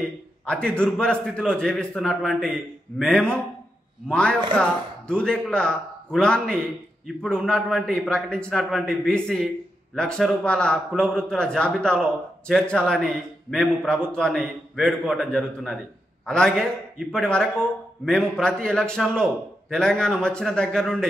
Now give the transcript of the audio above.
అతి దుర్భర స్థితిలో జీవిస్తున్నటువంటి మేము మా యొక్క దూదేకుల కులాన్ని ఇప్పుడు ఉన్నటువంటి ప్రకటించినటువంటి బీసీ 1,00,000 రూపాయల కుల వృత్తుల జాబితాలో చేర్చాలని మేము ప్రభుత్వాన్ని వేడుకోవటం జరుగుతున్నది. అలాగే ఇప్పటి వరకు మేము ప్రతి ఎలక్షన్లో తెలంగాణ వచ్చిన దగ్గర నుండి.